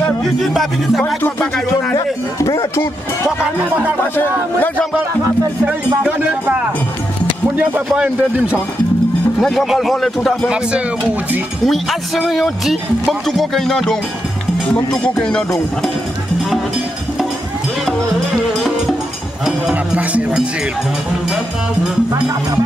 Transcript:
Pitit ba pitit sa bay kòk bagay yo ale. Ben tout. Kòk al, kòk al. Pase, nèg sa pral, gade. Bondye fè pa m te di m sa. Nèg sa pral vòlè tout afè. M ap sere pou ou di. Wi, al sere yon di. Ban m tou koken nan don. Ban m tou koken nan don. M ap pase, m ap sere l pou ou.